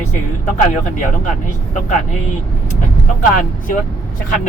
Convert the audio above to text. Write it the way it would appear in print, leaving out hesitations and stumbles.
ซื้อต้องการมีรถคันเดียวต้องการซื้อรถสักคัน